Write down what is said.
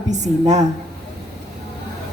Opisina.